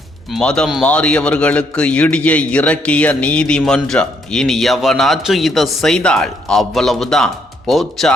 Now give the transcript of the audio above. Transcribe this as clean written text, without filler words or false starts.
மதம் மாறியவர்களுக்கு இடியை இறக்கிய நீதிமன்றம். இனி எவனாச்சும் இதை செய்தால் அவ்வளவுதான், போச்சா.